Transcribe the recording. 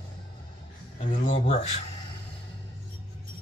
I need a little brush.